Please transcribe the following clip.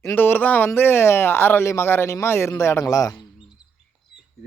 இந்த ஊர் தான் வந்து ஆரவல்லி மகாராணியம்மா இருந்த இடங்களா?